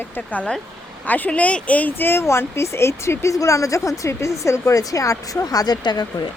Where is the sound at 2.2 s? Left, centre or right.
Left.